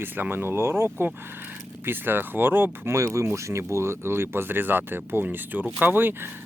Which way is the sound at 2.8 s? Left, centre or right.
Right.